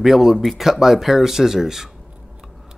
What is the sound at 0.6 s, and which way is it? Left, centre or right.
Speech, centre.